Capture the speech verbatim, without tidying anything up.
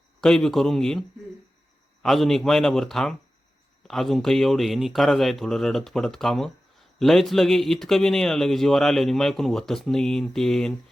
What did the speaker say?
काही बी करून घेईन. हम्म. अजून एक महिनाभर थांब, अजून काही एवढे हे नाही करा जाय थोडं रडत पडत कामं. लयच लगे इतकं बी नाही ना लगे जीवावर आले आणि मायकून होतच नाही न ते.